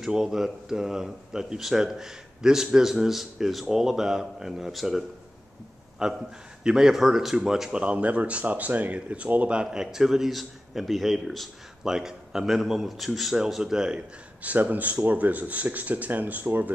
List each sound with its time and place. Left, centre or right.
0.0 s speech: centre
7.8 s speech: centre